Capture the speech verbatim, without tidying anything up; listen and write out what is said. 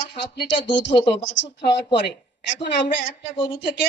Half litre দুধ হতো বাছুর খাওয়ার পরে, এখন আমরা একটা গরু থেকে।